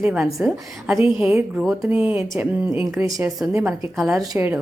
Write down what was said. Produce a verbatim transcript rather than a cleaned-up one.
Once. అది hair గ్రోత్ని increase చేస్తుంది, మనకి కలర్ షేడ్.